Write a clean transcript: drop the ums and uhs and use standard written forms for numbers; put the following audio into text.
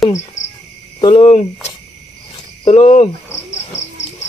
Tolong. Tolong.